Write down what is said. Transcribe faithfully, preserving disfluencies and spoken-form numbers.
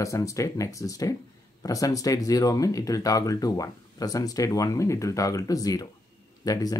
Present state, next state. Present state zero mean it will toggle to one. Present state one mean it will toggle to zero. That is.